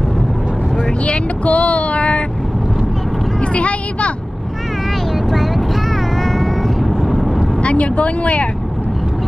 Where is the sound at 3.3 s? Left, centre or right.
Left.